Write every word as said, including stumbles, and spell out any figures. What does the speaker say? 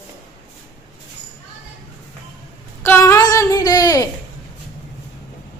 कहाँ गनी रे?